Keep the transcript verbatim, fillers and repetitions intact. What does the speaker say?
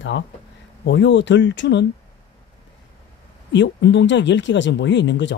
모여들 주는 이 운동장 열 개가 지금 모여 있는 거죠.